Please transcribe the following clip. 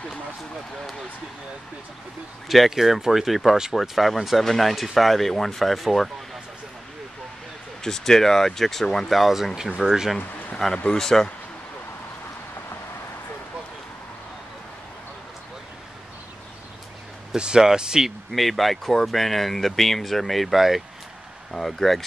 Jack here, M43 Power Sports, 517-925-8154. Just did a Gixxer 1000 conversion on a Busa. This seat made by Corbin, and the beams are made by Greg.